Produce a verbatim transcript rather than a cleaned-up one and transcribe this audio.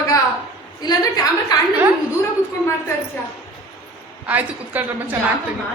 ಇಲ್ಲಾಂದ್ರೆ ಕ್ಯಾಮ್ರಾ ಕಾಣ್ಲಿ, ನೀವು ದೂರ ಕುತ್ಕೊಂಡು ಮಾಡ್ತಾ ಇರ್ತೀಯ. ಆಯ್ತು, ಕುತ್ಕೊಳ್ರಮ್ಮ, ಚೆನ್ನಾಗಿ ತೆಗಿ.